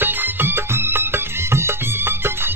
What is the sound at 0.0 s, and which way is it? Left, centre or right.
Music, right.